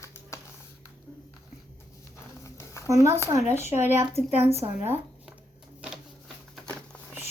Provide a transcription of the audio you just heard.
Ondan sonra şöyle yaptıktan sonra.